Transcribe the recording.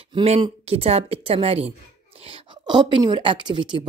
من كتاب التمارين. Open your activity.